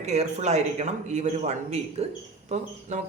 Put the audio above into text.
Careful ആയിരിക്കണം ഈ ഒരു 1 വീക്ക്. ഇപ്പോൾ നമുക്ക്.